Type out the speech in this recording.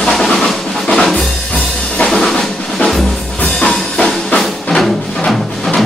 (no speech)